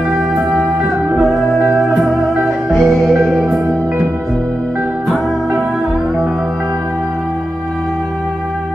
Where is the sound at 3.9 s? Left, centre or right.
Centre.